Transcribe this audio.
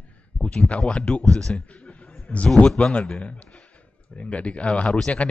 Kucing tawadu, zuhud banget ya. Enggak harusnya kan.